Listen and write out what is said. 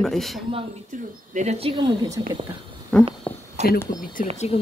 전망 밑으로 내려 찍으면 괜찮겠다. 응? 대놓고 밑으로 찍으면.